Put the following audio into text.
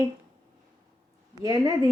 எனது.